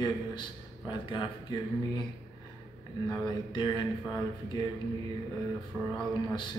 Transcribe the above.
Forgive us. Father God, forgive me. And I like, dear Heavenly Father, forgive me for all of my sins.